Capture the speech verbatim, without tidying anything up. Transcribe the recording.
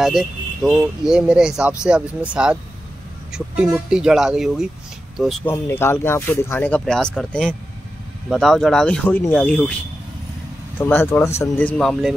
थे। तो ये मेरे हिसाब से अब इसमें शायद छुट्टी मुट्टी जड़ आ गई होगी, तो इसको हम निकाल के आपको दिखाने का प्रयास करते हैं। बताओ जड़ आ गई होगी नहीं आ गई होगी। तो मैं थोड़ा सा संदेश मामले में।